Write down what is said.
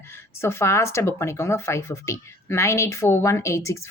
So ஃபாஸ்ட்டாக book பண்ணிக்கோங்க. 550. 984186.